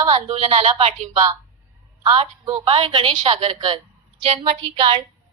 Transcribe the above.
आंदोलनाला पाठिंबा. 8. गोपाळ गणेश आगरकर. जन्मठिकाण.